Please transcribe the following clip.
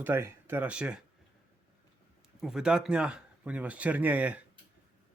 Tutaj teraz się uwydatnia, ponieważ czernieje.